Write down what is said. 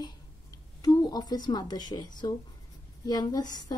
2 of his mother share. So youngest